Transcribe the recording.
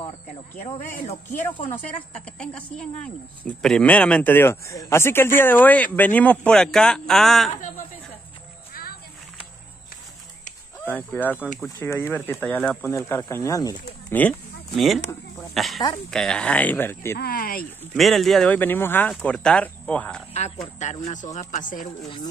Porque lo quiero ver, lo quiero conocer hasta que tenga 100 años. Primeramente Dios. Sí. Así que el día de hoy venimos por acá a... Ten cuidado con el cuchillo ahí, Bertita, ya le va a poner el carcañal, mire. Mire, mire. Ay, Bertita. Ay. Mire, el día de hoy venimos a cortar hojas. A cortar unas hojas para hacer uno.